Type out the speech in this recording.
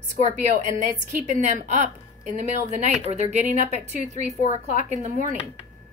Scorpio, and it's keeping them up in the middle of the night, or they're getting up at 2, 3, 4 o'clock in the morning.